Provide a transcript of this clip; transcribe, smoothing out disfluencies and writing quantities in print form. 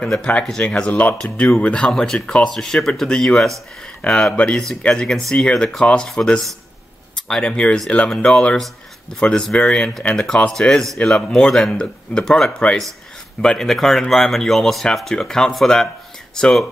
And the packaging has a lot to do with how much it costs to ship it to the US. But as you can see here, the cost for this item here is $11 for this variant, and the cost is more than the product price. But in the current environment, you almost have to account for that. So